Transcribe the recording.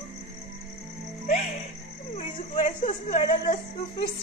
Mis huesos no eran lo suficiente.